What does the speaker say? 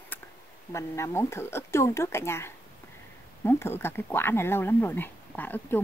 Mình muốn thử ớt chuông trước cả nhà. Muốn thử cả cái quả này lâu lắm rồi này, quả ớt chuông.